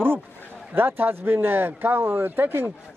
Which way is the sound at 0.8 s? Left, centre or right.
Right.